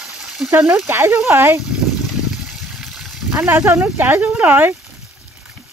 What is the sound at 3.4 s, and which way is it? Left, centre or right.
Speech, right.